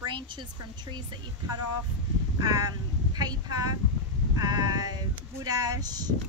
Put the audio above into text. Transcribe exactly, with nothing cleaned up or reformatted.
Branches from trees that you've cut off, um, paper, uh, wood ash.